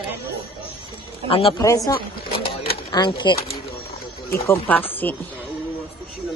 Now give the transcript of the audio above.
Hanno preso anche i compassi.